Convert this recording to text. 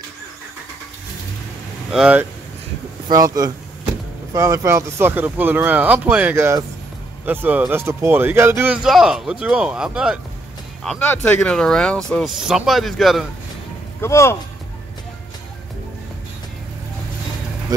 All right, finally found the sucker to pull it around. I'm playing, guys. That's the porter. You got to do his job. What you want? I'm not taking it around. So somebody's got to. Come on.